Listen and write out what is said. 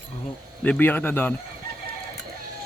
Oo. Bibigyan kita doon.